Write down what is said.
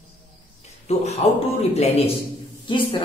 तो how to replenish, किस तरह।